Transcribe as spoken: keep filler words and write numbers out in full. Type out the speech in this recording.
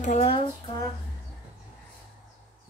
Pranka.